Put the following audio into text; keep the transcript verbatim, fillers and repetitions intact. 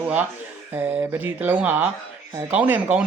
ကအဲဘက်ထရီတစ်လုံးဟာအဲကောင်းတယ်မကောင်း။